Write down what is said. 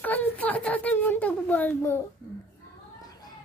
কোন পদাতে মতো বলবো।